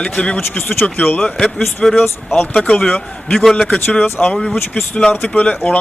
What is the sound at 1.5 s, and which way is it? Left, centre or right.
Speech, centre.